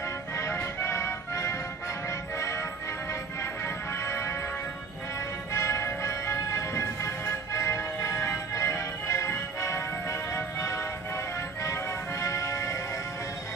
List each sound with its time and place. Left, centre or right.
0.7 s music: left
4.0 s music: left
5.5 s music: left